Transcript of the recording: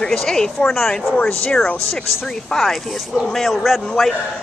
Is A4940635. He is a little male red and white.